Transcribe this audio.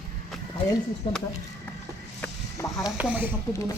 IL system sir, महाराष्ट्रामध्ये फक्त दोन.